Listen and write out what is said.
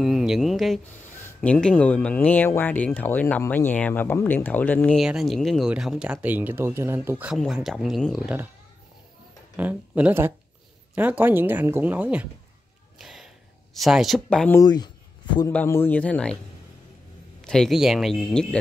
Những cái người mà nghe qua điện thoại, nằm ở nhà mà bấm điện thoại lên nghe đó, những cái người đó không trả tiền cho tôi, cho nên tôi không quan trọng những người đó đâu. Đó, mình nói thật. Đó, có những cái anh cũng nói nha, xài sub 30, full 30 như thế này thì cái dàn này nhất định.